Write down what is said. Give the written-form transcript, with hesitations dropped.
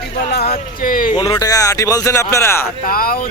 বলা হচ্ছে। 15 টাকা আটি বলছেন আপনারা? তাও।